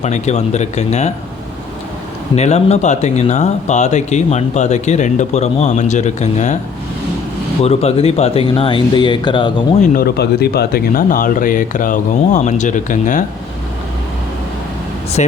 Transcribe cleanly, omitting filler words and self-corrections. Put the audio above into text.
விற்பனைக்கு வந்திருக்குங்க. நிலம்னு பார்த்தீங்கன்னா பாதைக்கு, மண் பாதைக்கு ரெண்டு புறமும் அமைஞ்சிருக்குங்க. ஒரு பகுதி பார்த்தீங்கன்னா 5 ஏக்கராகவும் இன்னொரு பகுதி பார்த்தீங்கன்னா 4.5 ஏக்கராகவும் அமைஞ்சிருக்குங்க.